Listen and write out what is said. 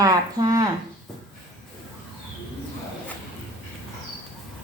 าทค่ะ